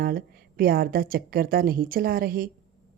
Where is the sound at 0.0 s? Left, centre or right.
Right.